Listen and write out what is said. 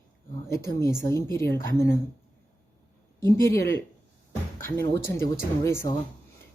애터미에서 임페리얼 가면은 5,000 대 5,000으로 해서.